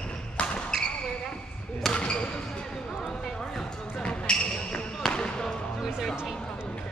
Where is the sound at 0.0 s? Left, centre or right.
Left; by 3.6 s centre.